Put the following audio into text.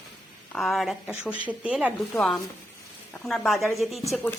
আর একটা সর্ষের তেল আর দুটো আম। এখন আর বাজারে যেতে ইচ্ছে করছে।